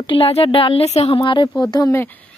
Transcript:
Fertiliser डालने से हमारे पौधों में।